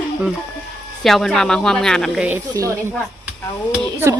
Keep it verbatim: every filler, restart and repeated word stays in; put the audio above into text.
อืมเซียวเพิ่นว่ามาร่วมงานนำเด้อ F C สุด.